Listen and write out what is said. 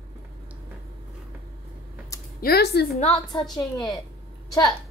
Yours is not touching it. Check.